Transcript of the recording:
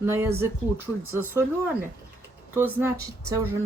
На язику чуть засольоне, то значить, це вже.